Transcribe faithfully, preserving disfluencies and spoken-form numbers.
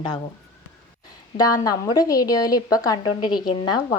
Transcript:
ഉണ്ടാകും. ദാ നമ്മുടെ വീഡിയോയിൽ ഇപ്പോൾ കണ്ടുകൊണ്ടിരിക്കുന്ന.